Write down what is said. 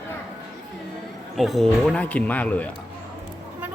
โอ้โห น่ากินมากเลยอ่ะ